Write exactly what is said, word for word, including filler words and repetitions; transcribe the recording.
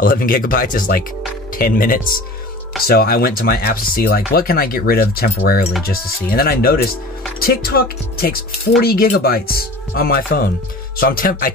eleven gigabytes is like ten minutes. So I went to my apps to see, like, what can I get rid of temporarily just to see. And then I noticed TikTok takes forty gigabytes on my phone. So I'm temp- I